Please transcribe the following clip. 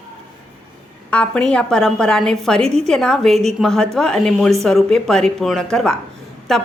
આપણી આ પરંપરાને ફરીથી તેના વૈદિક મહત્વ અને મૂળ સ્વરૂપે પરિપૂર્ણ કરવા.